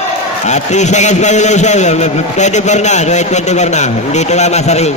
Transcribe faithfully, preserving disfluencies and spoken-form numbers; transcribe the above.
At three seconds violation. twenty-four na. twenty-four na. Hindi tumama sa ring.